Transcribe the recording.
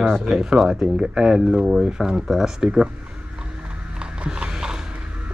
Ok, Floating, è lui, fantastico.